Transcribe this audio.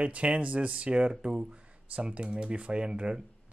I change this here to something, maybe 500.